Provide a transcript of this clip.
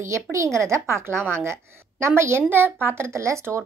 எப்படிங்கிறத பார்க்கலாம் வாங்க. நம்ம எந்த பாத்திரத்தில் ஸ்டோர்